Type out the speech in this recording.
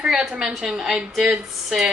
Forgot to mention, I did say